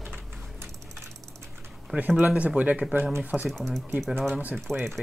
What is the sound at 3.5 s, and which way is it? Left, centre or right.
Speech, centre.